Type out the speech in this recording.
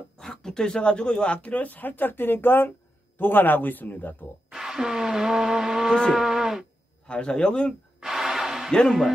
확 붙어 있어가지고 이 악기를 살짝 떼니까 도가 나고 있습니다. 도. 그렇지? 살살. 여긴 얘는 뭐야?